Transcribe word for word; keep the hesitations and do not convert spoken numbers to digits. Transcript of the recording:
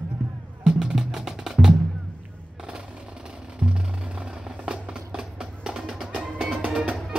(no speech)